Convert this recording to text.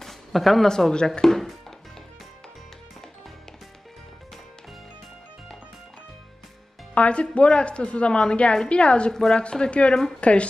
Bakalım nasıl olacak. Artık borakslı su zamanı geldi. Birazcık boraks su döküyorum. Karıştırıyorum.